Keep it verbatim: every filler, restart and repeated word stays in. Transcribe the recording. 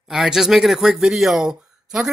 All right, just making a quick video talking